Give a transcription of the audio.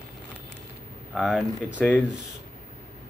And it says